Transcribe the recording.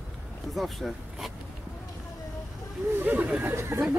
To zawsze.